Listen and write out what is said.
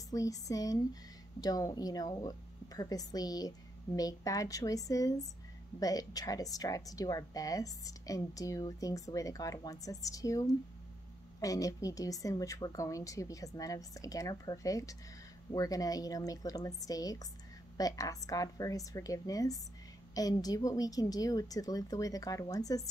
Sin, don't, purposely make bad choices, but try to strive to do our best and do things the way that God wants us to. And if we do sin, which we're going to, because none of us, again, are perfect, we're going to, make little mistakes, but ask God for his forgiveness and do what we can do to live the way that God wants us.